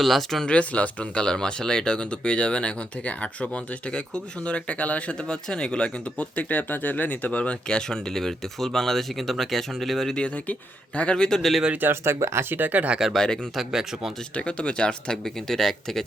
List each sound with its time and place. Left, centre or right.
0.0 s speech: centre
0.4 s speech: left
5.1 s speech: centre
10.2 s speech: left
11.1 s speech: centre
11.9 s speech: right
13.1 s speech: centre
13.6 s speech: centre
14.3 s speech: left